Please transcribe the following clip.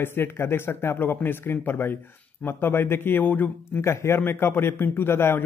Set का, देख सकते हैं आप लोग अपने स्क्रीन पर भाई। मतलब भाई देखिए वो जो इनका हेयर मेकअप और ये पिंटू दादा है।